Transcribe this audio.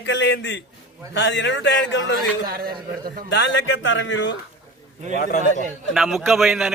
లేనిది అది ఎన్నడు టయానికి ఉన్నది, దాని లెక్కేస్తారా మీరు? నా ముక్క పోయిందని.